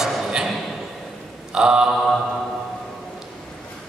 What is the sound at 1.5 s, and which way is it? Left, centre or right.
Speech, centre.